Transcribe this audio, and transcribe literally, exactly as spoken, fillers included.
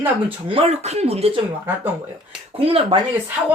공납은 정말로 큰 문제점이 많았던 거예요. 공납 만약에 사과.